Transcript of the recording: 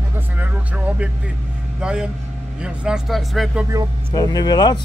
Da se ne ruše objekti, da je, jer znaš šta je, sve to bilo... Pa nivelacija.